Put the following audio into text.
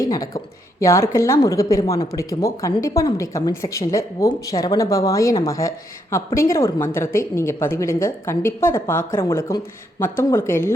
நடக்கும். யாருக்கெல்லாம் முருகப்பெருமானை பிடிக்குமோ கண்டிப்பாக நம்முடைய கமெண்ட் செக்ஷனில் ஓம் சரவணபவாய நமக அப்படிங்கிற ஒரு மந்திரத்தை நீங்கள் பதிவிடுங்க. கண்டிப்பாக அதை பார்க்குறவங்களுக்கும் மற்றவங்களுக்கு.